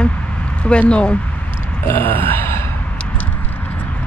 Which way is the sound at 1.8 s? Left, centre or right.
Left.